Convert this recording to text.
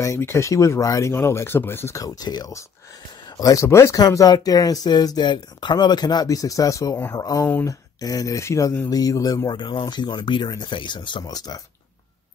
Bank because she was riding on Alexa Bliss's coattails. Alexa Bliss comes out there and says that Carmella cannot be successful on her own, and that if she doesn't leave Liv Morgan alone, she's going to beat her in the face and some other stuff.